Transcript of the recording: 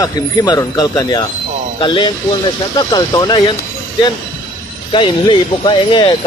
Hrim hrim a rawn kal ka nia. Ka leng kual nasa ka kal tawhna hian chuan ka inhlei bawk a, enge.